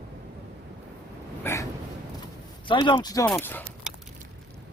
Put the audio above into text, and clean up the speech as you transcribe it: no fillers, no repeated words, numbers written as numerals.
네. 사이즈 한번 측정 한번 합시다.